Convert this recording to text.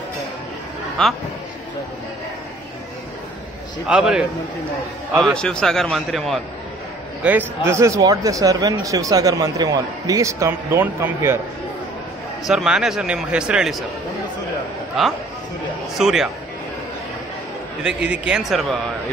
ಹಾಂ, Shiv Sagar Mantri Mall. Guys, this is what they serve in Shiv Sagar Mantri Mall. Please come, don't come here. Sir, manager ನಿಮ್ಮ ಹೆಸರು ಹೇಳಿ sir. ಹಾಂ, ಸೂರ್ಯ. ಇದಕ್ಕೇನು sir?